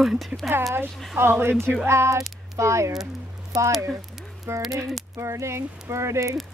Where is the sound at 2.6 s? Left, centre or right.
Right.